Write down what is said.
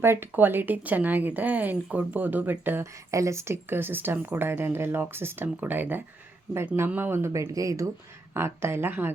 But quality ಚೆನ್ನಾಗಿದೆ, ಇನ್ನು ಕೊಡ್ಬೋದು. But elastic system ಕೂಡ ಇದೆ, ಅಂದರೆ ಲಾಕ್ ಸಿಸ್ಟಮ್ ಕೂಡ ಇದೆ. ಬಟ್ ನಮ್ಮ ಒಂದು ಬೆಡ್ಗೆ ಇದು ಆಗ್ತಾಯಿಲ್ಲ.